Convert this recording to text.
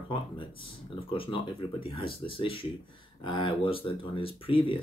Hotmitts, and of course not everybody has this issue, was that on his previous